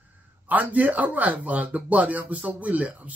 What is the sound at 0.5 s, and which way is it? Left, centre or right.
Speech, right.